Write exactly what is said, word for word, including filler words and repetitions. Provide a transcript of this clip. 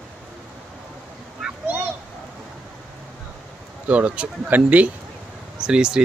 చూడొచ్చు, గండి శ్రీ శ్రీ.